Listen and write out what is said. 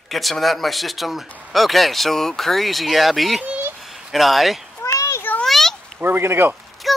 Get some of that in my system. Okay, so Crazy Abby and I. Where are you going? Where are we gonna go? Go.